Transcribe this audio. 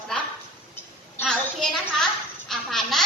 รับ โอเคนะคะผ่านนะ